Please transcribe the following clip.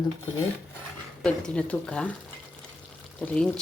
ಉಪ್ಪುಲೆ. ಕೊದ್ದಿನ ತೂಕ. ಇಂಚ.